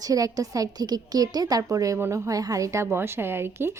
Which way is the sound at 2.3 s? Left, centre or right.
Right.